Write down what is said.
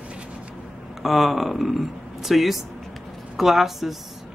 So use glasses.